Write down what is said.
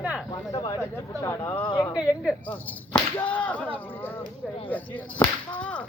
வந்தவ அடிச்சு புட்டாடா. எங்க எங்க? ஐயோ! எங்க எங்க? அம்மா.